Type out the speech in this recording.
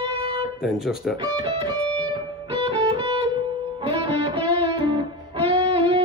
Then just a.